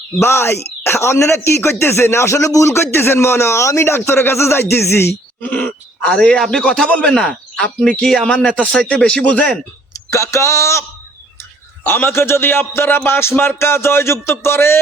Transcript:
ভাই, আপনারা কি করতেছেন? আসলে ভুল করতেছেন মনে হয়। আমি ডাক্তারের কাছে যাইতেছি। আরে আপনি কথা বলবেন না, আপনি কি আমার নেতার চাইতে বেশি বুঝেন? কাকা, আমাকে যদি আপনারা বাঁশ মার্কা জয়যুক্ত করে।